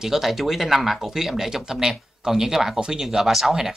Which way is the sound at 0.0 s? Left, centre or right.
Centre.